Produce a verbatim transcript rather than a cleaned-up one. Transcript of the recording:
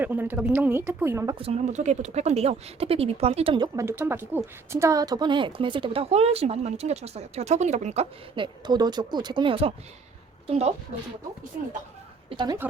오늘은 제가 민경미 택포 이만박 구성을 한번 소개해보도록 할 건데요. 택배비 미포함 일 점 육 만족 천박이고 진짜 저번에 구매했을 때보다 훨씬 많이 많이 챙겨주셨어요. 제가 처분이다 보니까 네, 더 넣어주었고 재구매여서 좀 더 넣어준 것도 있습니다. 일단은 바로.